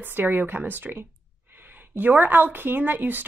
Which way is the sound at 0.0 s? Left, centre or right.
Right.